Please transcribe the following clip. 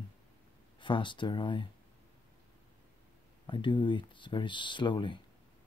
faster. I do it very slowly.